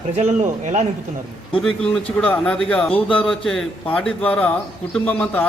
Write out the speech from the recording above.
ప్రజలలో ఎలా నింపుతున్నారు? పూర్వీకుల నుంచి కూడా అనాదిగా గోవు ద్వారా వచ్చే పాడి ద్వారా కుటుంబం అంతా.